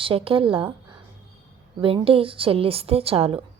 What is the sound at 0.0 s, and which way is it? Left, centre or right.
Speech, right.